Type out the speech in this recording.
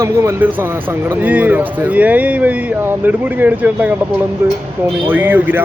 നമുക്ക് നല്ലൊരു സങ്കടം തോന്നുന്ന ഒരു അവസ്ഥയാണ്. AI വഴി നെടുമുടി വേണുചേട്ടനെ കണ്ടപ്പോൾ എന്ത് തോന്നി? അയ്യോ.